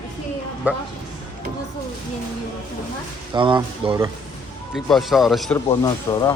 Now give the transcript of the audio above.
Şey, nasıl yeniliyor onlar? Tamam, doğru. İlk başta araştırıp ondan sonra.